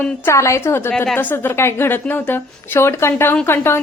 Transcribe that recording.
चालायचं होतं, तर तसं तर काही घडत नव्हतं. शेवट कंटाळून कंटाळून.